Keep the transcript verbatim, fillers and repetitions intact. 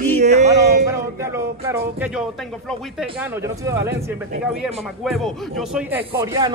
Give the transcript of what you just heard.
Mano, pero te hablo claro que yo tengo flow y te gano. Yo no soy de Valencia, investiga bien, mamagüevo. Yo soy coreano.